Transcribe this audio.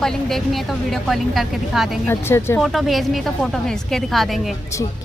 Calling देखनी है तो वीडियो कॉलिंग करके दिखा देंगे। अच्छा। फोटो भेजनी है तो फोटो भेज के दिखा देंगे। ठीक।